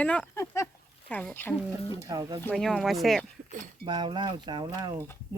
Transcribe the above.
เนาะ ถามอัน กินข้าวกับ บ่ย่องว่าแซ่บ บ่าวเล่าวสาวเล่าว